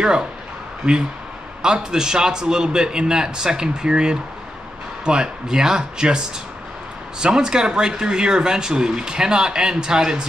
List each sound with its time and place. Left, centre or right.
0.8 s speech: centre